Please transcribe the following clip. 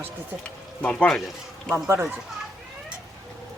আসতেছে। বাম্পার হয়ে যায়। বাম্পার হয়েছে।